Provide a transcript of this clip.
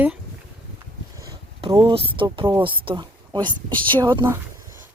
Просто, просто. Ось ще одна.